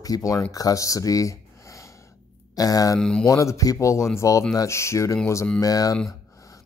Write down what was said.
People are in custody. And one of the people involved in that shooting was a man.